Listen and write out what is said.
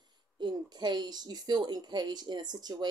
Encaged, you feel encaged in a situation.